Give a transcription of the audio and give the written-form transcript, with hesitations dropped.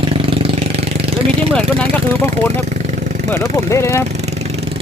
และมีที่เหมือนก็นั้นก็คือบางคนครับ เหมือนรถผมได้เลยนะครับ